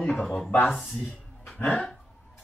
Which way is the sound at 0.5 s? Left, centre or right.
Left.